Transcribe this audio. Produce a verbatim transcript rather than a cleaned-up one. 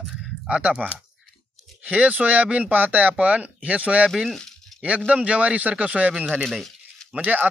आता पहा, हे सोयाबीन पाहताय आपण, हे सोयाबीन एकदम ज्वारीसारखं सोयाबीन झालेलं आहे. म्हणजे.